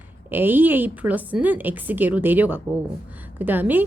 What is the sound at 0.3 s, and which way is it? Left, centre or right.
A woman's voice, centre.